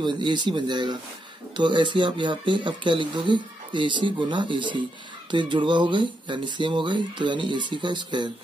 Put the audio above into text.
AC बन जाएगा। तो ऐसे आप यहाँ पे अब क्या लिख दोगे, AC गुना AC, तो एक जुड़वा हो गए यानी सेम हो गए, तो यानी AC का स्क्वायर।